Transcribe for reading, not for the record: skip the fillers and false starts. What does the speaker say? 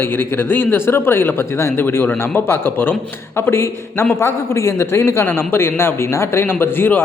இருக்கிறது. இந்த சிறப்பு ரயிலை பற்றி தான் இந்த வீடியோவில் நம்ம பார்க்க போகிறோம். அப்படி நம்ம பார்க்கக்கூடிய இந்த ட்ரெயினுக்கான நம்பர் என்ன அப்படின்னா ட்ரெயின் நம்பர் 0.